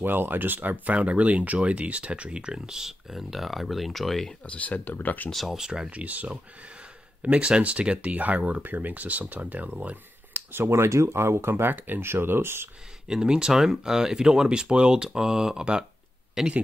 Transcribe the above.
Well, I found I really enjoy these tetrahedrons, and I really enjoy, as I said, the reduction solve strategies, so it makes sense to get the higher order Pyraminxes sometime down the line. So when I do, I will come back and show those. In the meantime, if you don't want to be spoiled about anything